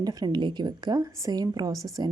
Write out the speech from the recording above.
ഫ്രണ്ടിലേക്ക് വെക്കുക. Same process.